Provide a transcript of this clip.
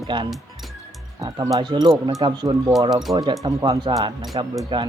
การ ทำลายเชื้อโรคนะครับ ส่วนบ่อเราก็จะทำความสะอาดนะครับ โดยการ